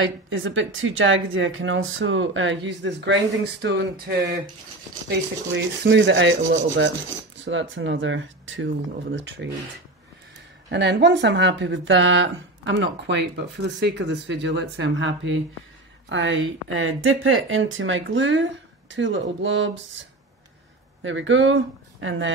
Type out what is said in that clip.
is a bit too jaggedy, I can also use this grinding stone to basically smooth it out a little bit. So that's another tool of the trade. And then once I'm happy with that, I'm not quite, but for the sake of this video, let's say I'm happy, I dip it into my glue, two little blobs, there we go. And then